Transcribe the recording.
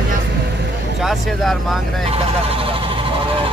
85,000 मांग रहे हैं, कज़न है मेरा। और।